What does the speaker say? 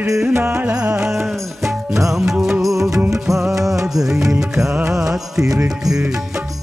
நாளா நாம் போகும் பாதையில் காத்திருக்கு.